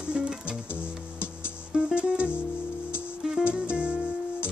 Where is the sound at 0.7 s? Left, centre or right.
Left.